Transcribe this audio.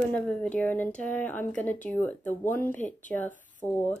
Another video, and today I'm gonna do the one picture for